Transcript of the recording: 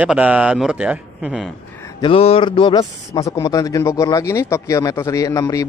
Pada nurut ya. Jalur 12 masuk Komuter tujuan Bogor lagi nih, Tokyo Metro seri 6000.